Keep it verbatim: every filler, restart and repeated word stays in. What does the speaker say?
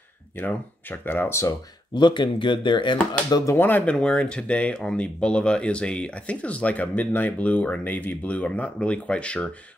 You know, check that out. So looking good there. And the, the one I've been wearing today on the Bulova is a, I think this is like a midnight blue or a navy blue. I'm not really quite sure.